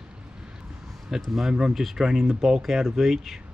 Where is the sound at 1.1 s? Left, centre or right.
Centre.